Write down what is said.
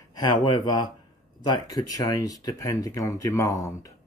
However, that could change depending on demand.